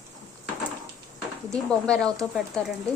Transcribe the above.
ఇది బొంబాయి రవ్వతో పెడతారండి.